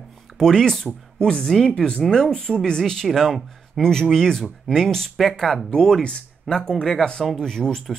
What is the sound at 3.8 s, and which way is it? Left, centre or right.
Speech, centre.